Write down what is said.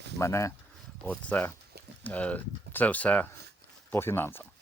Мене оце, це все по фінансам.